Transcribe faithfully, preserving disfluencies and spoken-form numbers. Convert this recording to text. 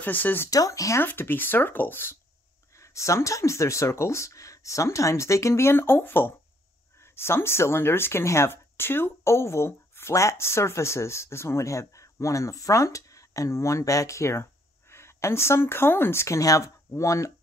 Surfaces don't have to be circles. Sometimes they're circles. Sometimes they can be an oval. Some cylinders can have two oval flat surfaces. This one would have one in the front and one back here. And some cones can have one